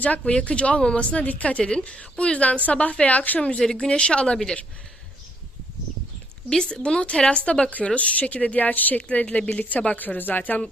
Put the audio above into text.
Sıcak ve yakıcı olmamasına dikkat edin. Bu yüzden sabah veya akşam üzeri güneşi alabilir. Biz bunu terasta bakıyoruz. Şu şekilde diğer çiçeklerle birlikte bakıyoruz zaten.